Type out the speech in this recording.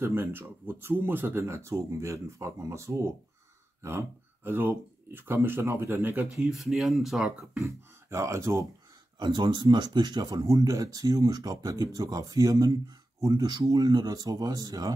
Der Mensch, wozu muss er denn erzogen werden, fragen wir mal so. Ja, also ich kann mich dann auch wieder negativ nähern und sage, ja, also ansonsten, man spricht ja von Hundeerziehung, ich glaube, da gibt es sogar Firmen, Hundeschulen oder sowas, ja.